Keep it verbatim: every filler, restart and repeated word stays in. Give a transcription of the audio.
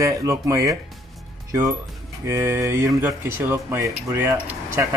Lokmayı, şu e, yirmi dört köşe lokmayı buraya çakar.